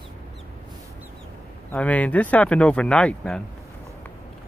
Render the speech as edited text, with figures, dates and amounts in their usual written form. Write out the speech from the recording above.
I mean, this happened overnight, man.